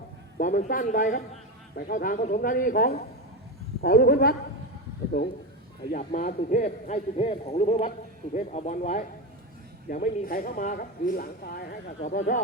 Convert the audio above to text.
บอลมันสั้นไปครับไปเข้าทางผสมธานีของ ลูกเพื่อนวัดประสงค์ขยับมาสุเทพให้สุเทพของลูกเพื่อนวัดสุเทพเอาบอลไว้ ยังไม่มีใครเข้ามาครับคืนหลังไปให้กับสปช.